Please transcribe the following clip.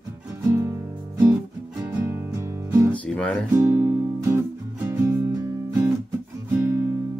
C minor.